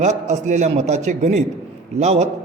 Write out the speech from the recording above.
असलेल्या मताचे गणित लावत.